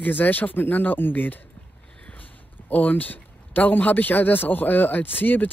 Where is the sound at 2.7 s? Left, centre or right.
Left.